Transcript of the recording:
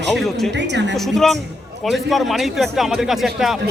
House হচ্ছে। তো সুতরাং কলেজ স্কোয়ার মানেই তো একটা আমাদের কাছে একটা।